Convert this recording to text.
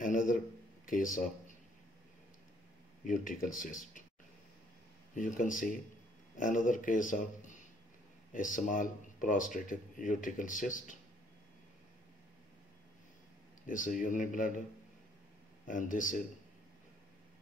Another case of utricle cyst. You can see another case of a small prostatic utricle cyst. This is urinary bladder and this is